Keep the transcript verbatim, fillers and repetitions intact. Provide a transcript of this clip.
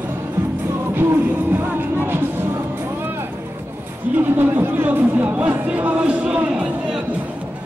Идите только вперед, друзья. Спасибо большое!